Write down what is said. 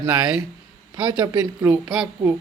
ไหน พระจะเป็นกรุพระกุ